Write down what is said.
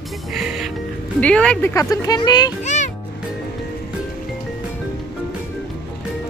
Do you like the cotton candy?